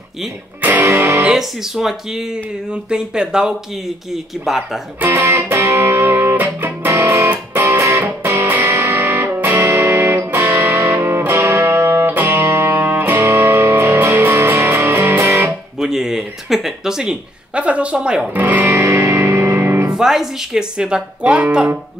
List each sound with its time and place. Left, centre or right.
0.6 s music: right
1.3 s speech: centre
5.1 s music: right
15.8 s speech: centre
18.3 s music: right
19.9 s speech: centre